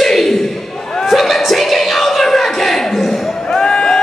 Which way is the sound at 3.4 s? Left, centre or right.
Centre.